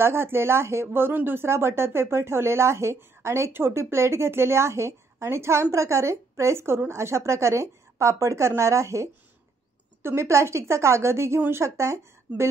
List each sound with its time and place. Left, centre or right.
0.0 s speech: right